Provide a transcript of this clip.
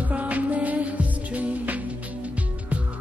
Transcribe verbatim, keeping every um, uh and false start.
From this dream.